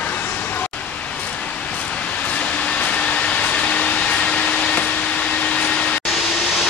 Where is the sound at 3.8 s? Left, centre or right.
Centre.